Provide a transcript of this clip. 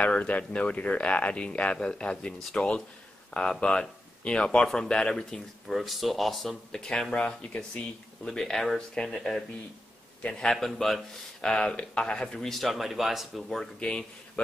Error that no editing app has been installed, but you know, apart from that, everything works so awesome. The camera, you can see a little bit errors can happen, but I have to restart my device, it will work again. But